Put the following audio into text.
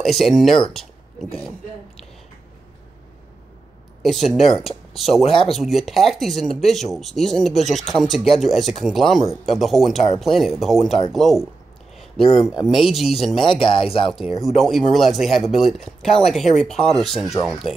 It's inert. Okay. It's inert. So what happens when you attack these individuals, these individuals come together as a conglomerate of the whole entire planet, of the whole entire globe. There are mages and magi out there who don't even realize they have ability, kind of like a Harry Potter syndrome thing.